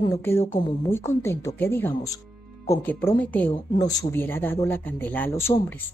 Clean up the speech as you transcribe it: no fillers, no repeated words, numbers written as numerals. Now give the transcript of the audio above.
No quedó como muy contento, que digamos, con que Prometeo nos hubiera dado la candela a los hombres.